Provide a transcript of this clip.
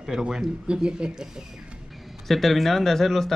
Pero bueno. Se terminaron de hacer los